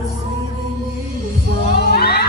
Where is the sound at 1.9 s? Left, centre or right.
Left.